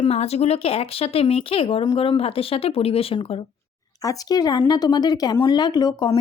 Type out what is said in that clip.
মাছগুলোকে একসাথে মেখে গরম গরম ভাতের সাথে পরিবেশন করো। আজকের রান্না তোমাদের কেমন লাগলো কমেন্ট।